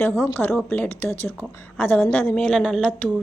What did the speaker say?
கருவேப்பிலை எடுத்து வச்சுருக்கோம். அதை வந்து அது மேலே நல்லா தூவி.